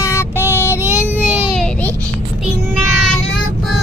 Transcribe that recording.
నా పేరు సూరి, తిన్నాను.